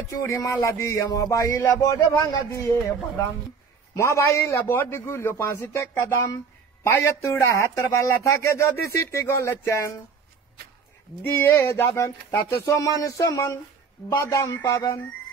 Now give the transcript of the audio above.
চুড়ি মালা দিয়ে mobile board ভাঙা দিয়ে বাদাম, মোবাইল বোর্ড গুলো 5 টাকা দাম। পায়ে তুড়া হাতের বালা থাকে যদি সিটি গলে চেন দিয়ে যাবেন, তাতে সমান সমান বাদাম পাবেন।